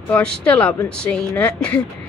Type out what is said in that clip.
But I still haven't seen it.